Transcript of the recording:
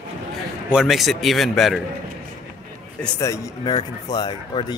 What makes it even better is the American flag, or the